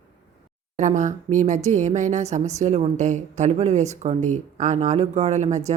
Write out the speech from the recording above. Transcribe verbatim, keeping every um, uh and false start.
మిత్రమా, మీ మధ్య ఏమైనా సమస్యలు ఉంటే తలుపులు వేసుకోండి. ఆ నాలుగు గోడల మధ్య.